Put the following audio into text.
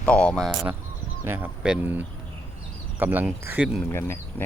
ต่อมานะเนี่ยครับเป็น กำลังขึ้นเหมือนกันเนี่ย